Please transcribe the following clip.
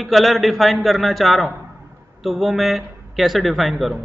Colour define करना चाह रहा हूँ तो वो मैं कैसे डिफाइन करूँगा?